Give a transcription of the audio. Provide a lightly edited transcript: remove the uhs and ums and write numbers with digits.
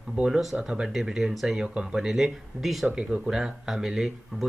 Bonus अथवा dividend चाहिँ यो कम्पनीले दिइसकेको कुरा हामीले।